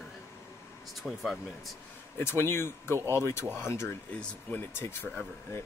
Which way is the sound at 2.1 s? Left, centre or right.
Left.